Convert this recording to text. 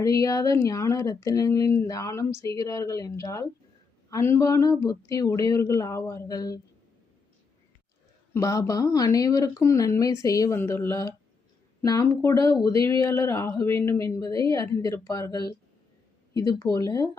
அழியாத ஞான ரத்தினங்களின் தானம் செய்கிறார்கள் என்றால் அன்பான புத்தி உடையவர்கள் ஆவார்கள். பாபா அனைவருக்கும் நன்மை செய்ய வந்துள்ளார். நாம் கூட உதவியாளர் ஆக வேண்டும் என்பதை அறிந்திருப்பார்கள். இதுபோல.